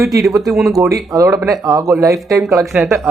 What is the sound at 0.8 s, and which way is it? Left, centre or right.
Speech, right.